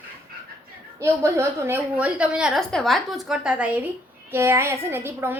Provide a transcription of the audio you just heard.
એવું બધું હતું ને એવું હજી તમે અહીંયા રસ્તે વાતું જ કરતા હતા એવી કે અહીંયા છે ને દીપડો.